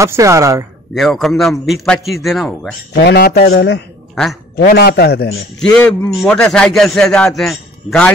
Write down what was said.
कब से आ रहा है? देखो कम से कम 20-25 दिन हो गए। कौन आता है देने? हैं? कौन आता है देने? ये मोटरसाइकिल से जाते हैं, गाड़ी।